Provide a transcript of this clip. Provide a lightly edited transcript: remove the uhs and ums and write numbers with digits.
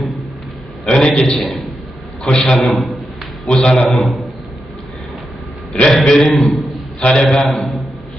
Öne geçenim, koşanım, uzananım, rehberim, talebem.